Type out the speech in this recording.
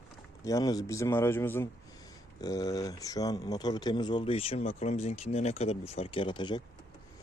Yalnız bizim aracımızın şu an motoru temiz olduğu için bakalım bizimkinde ne kadar bir fark yaratacak.